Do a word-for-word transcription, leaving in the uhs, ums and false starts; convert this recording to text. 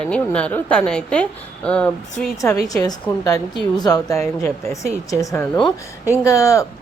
అని ఉన్నారు. తనైతే స్వీట్స్ అవి చేసుకుంటానికి యూజ్ అవుతాయని చెప్పేసి ఇచ్చేసాను. ఇంకా.